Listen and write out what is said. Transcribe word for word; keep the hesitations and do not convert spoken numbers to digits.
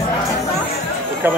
We're coming.